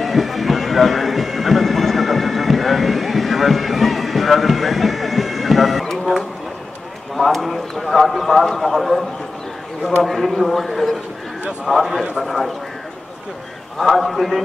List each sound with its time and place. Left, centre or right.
0.0 s music: centre
7.2 s clip-clop: centre
10.0 s a man's voice: centre
13.9 s a man's voice: centre